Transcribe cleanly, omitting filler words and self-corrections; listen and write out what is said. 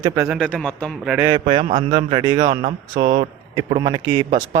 అయితే ప్రజెంట్ అయితే మొత్తం రెడీ అయిపోయాం, అందరం రెడీగా ఉన్నాం. సో ఇప్పుడు మనకి బస్.